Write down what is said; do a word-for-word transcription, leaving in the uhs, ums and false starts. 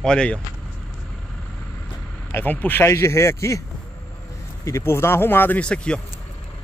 Olha aí, ó. Aí vamos puxar aí de ré aqui. E depois vou dar uma arrumada nisso aqui, ó.